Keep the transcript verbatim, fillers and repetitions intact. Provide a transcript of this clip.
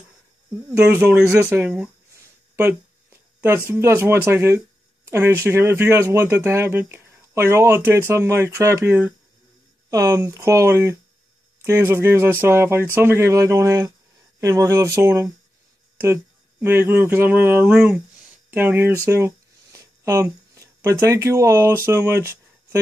Those don't exist anymore. But that's, that's once I get an H D camera. If you guys want that to happen, like I'll update some of my crappier um, quality games of games I still have. Like some of the games I don't have anymore because I've sold them to make room, because I'm running out of room down here. So, um, but thank you all so much.